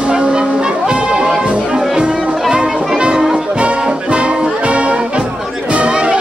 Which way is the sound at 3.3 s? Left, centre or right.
Right.